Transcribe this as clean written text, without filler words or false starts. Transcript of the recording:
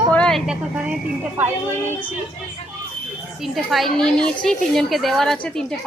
করা। এই দেখো, এখানে তিনটে ফাইল নিয়ে নিয়েছি, তিনটে ফাইল নিয়ে নিয়েছি, তিনজনকে দেওয়ার আছে তিনটে।